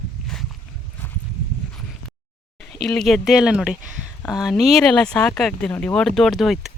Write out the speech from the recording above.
ಇಲ್ಲಿ ಗೆದ್ದೆ ಎಲ್ಲ ನೋಡಿ, ನೀರೆಲ್ಲ ಸಾಕಾಗದೆ ನೋಡಿ ಒಡೆದು ಒಡೆದು ಹೋಯ್ತು.